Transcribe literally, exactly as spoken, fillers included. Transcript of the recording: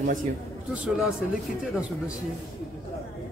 Tout cela, c'est l'équité dans ce dossier.